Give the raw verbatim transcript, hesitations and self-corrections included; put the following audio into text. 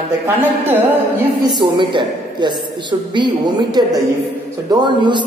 The connector if is omitted. Yes, it should be omitted, the if. So don't use.